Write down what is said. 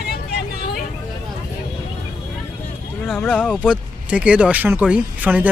চলুন আমরা ওপর থেকে দর্শন করি শনিদেব।